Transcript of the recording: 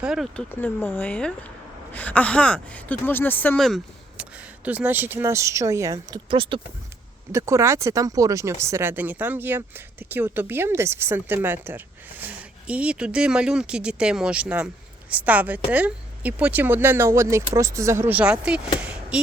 Паперу тут немає. Ага, тут можна самим. Тут, значить, в нас що є? Тут просто декорація, там порожньо всередині. Там є такий от об'єм десь в сантиметр. І туди малюнки дітей можна ставити. І потім одне на одне їх просто загружати. І